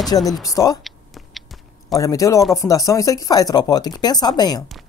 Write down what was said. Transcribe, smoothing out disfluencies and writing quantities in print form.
Tirando ele de pistola. Ó, já meteu logo a fundação. Isso aí que faz, tropa, ó. Tem que pensar bem, ó.